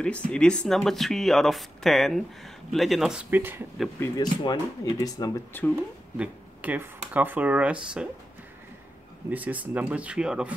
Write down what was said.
It is number 3 out of 10. Legend of Speed. The previous one, it is number 2. The Cafe Racer. This is number 3 out of